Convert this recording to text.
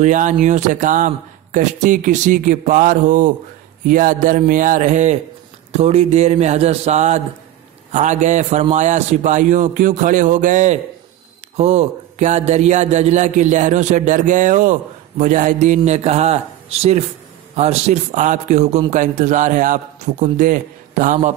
तुग़यानियों से काम, कश्ती किसी के पार हो या दरमियाँ रहे। थोड़ी देर में हज़रत साद आ गए। फरमाया, सिपाहियों क्यों खड़े हो गए हो? क्या दरिया दजला की लहरों से डर गए हो? मुजाहिदीन ने कहा, सिर्फ़ और सिर्फ आपके हुक्म का इंतज़ार है, आप हुक्म दें तो हम।